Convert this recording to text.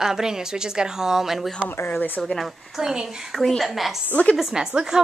But anyways, we just got home and we're home early, so we're gonna clean. Look at that mess. Look at this mess. Look how